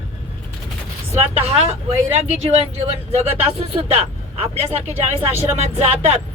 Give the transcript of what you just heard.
स्वतः वैराग्य जीवन जीवन जगत असून सुद्धा आपल्यासारखे ज्यावेळेस आश्रमात जातात.